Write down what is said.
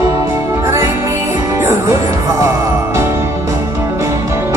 That ain't me you're looking for.